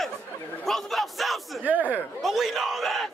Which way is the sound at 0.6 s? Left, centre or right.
Centre.